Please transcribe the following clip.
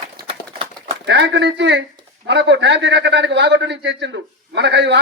Tank నుంచి మనకు tank కట్టడానికి వాగొడ్డు నుంచి ఇచ్చిండు. మనకు అవి.